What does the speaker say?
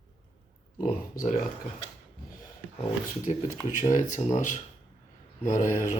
Ну, зарядка. А от сюди підключається наш мережа.